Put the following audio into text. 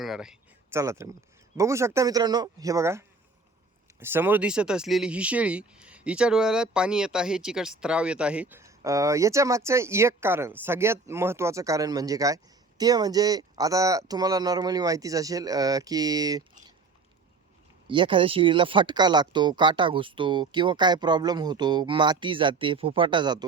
सांगणार आहे. चला तर मग बघू शकता मित्रांनो, हे बघा, समोर दिसत असलेली ही शेळी, हिच्या डोळ्याला पाणी येत आहे, चिकट स्त्राव येत आहे. याच्या मागचं एक कारण, सगळ्यात महत्त्वाचं कारण म्हणजे काय, ते म्हणजे आता तुम्हाला नॉर्मली माहितीच असेल की एखाद्या शेळीला फटका लागतो, काटा घुसतो किंवा काय प्रॉब्लेम होतो, माती जाते, फुफाटा जातो.